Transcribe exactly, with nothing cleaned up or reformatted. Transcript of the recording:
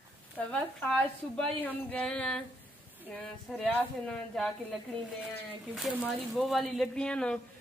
तो बस आज सुबह ही हम गए हैं सरिया से ना, जाके लकड़ी ले आए हैं, क्योंकि हमारी वो वाली लकड़ियाँ ना।